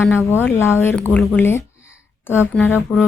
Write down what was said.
বানাবো লাউয়ের গুলগুলে। তো আপনারা পুরো